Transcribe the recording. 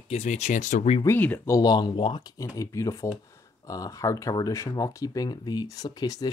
Gives me a chance to reread The Long Walk in a beautiful hardcover edition while keeping the slipcase edition.